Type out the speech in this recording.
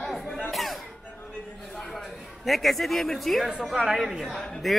ये कैसे दिए मिर्ची? 150 का 2.5 दिए।